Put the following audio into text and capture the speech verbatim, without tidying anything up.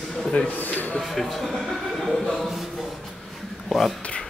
Três. Perfeito. Quatro.